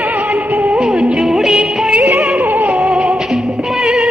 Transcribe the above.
நான் பூச்சூடிக் கொள்ளவோ.